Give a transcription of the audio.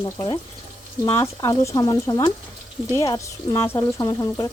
করে। মাছ আলু সমান সমান দিয়ে আর মাছ আলু সমান সমান করে।